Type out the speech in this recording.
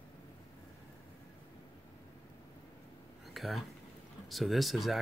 Okay, so this is